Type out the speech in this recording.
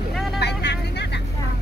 បែកខាងនេះណាដាក់។